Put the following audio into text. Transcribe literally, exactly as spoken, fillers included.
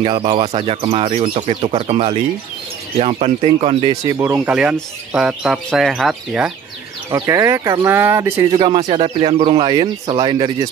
Tinggal bawa saja kemari untuk ditukar kembali. Yang penting kondisi burung kalian tetap sehat ya. Oke, karena di sini juga masih ada pilihan burung lain selain dari.